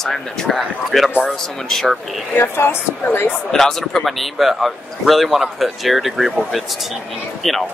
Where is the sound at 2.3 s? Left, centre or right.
Left.